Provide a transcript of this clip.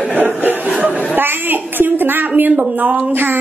តែខ្ញុំកណាមានបំណងថា។